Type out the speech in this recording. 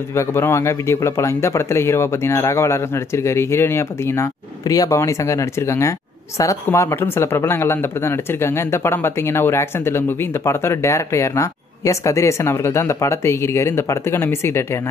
பற்றி பார்க்க போகிறோம். வாங்க வீடியோக்குள்ளே போகலாம். இந்த படத்தில் ஹீரோவாக பார்த்தீங்கன்னா ராகவா லாரன்ஸ் நடிச்சிருக்காரு. ஹீரோயினியாக பார்த்தீங்கன்னா பிரியா பவானி சங்கர் நடிச்சிருக்காங்க. சரத்குமார் மற்றும் சில பிரபலங்கள்லாம் இந்த படத்தை நடிச்சிருக்காங்க. இந்த படம் பார்த்தீங்கன்னா ஒரு action thriller movie. இந்த படத்தோட டேரக்டர் யாருன்னா எஸ் கதிரேசன் அவர்கள் தான் இந்த படத்தை இயக்கியிருக்காரு. இந்த படத்துக்கான மியூசிக் டேரக்டர்.